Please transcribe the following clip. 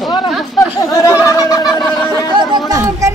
अरे।